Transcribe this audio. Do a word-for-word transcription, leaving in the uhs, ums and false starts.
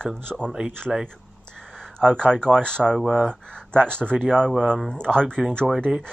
On each leg. Okay guys, so uh, that's the video. Um, I hope you enjoyed it.